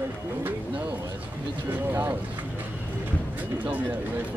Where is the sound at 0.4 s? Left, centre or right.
Right.